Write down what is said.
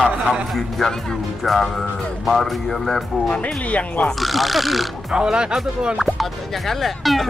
คำยืนยันอยู่จากมาเรียแลมโบ มันไม่เรียงว่ะ คนสุดท้ายที่เจอผู้ตาย เอาแล้วครับทุกคน อย่างนั้นแหละ